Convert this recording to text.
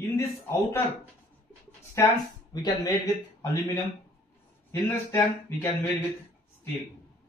In this outer stands we can made with aluminum, inner stand we can made with steel.